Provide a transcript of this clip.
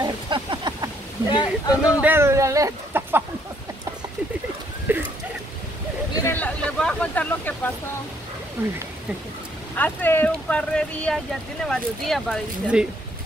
Con un dedo de alerta tapando. Miren, les voy a contar lo que pasó. Hace un par de días, ya tiene varios días, para decir. Sí.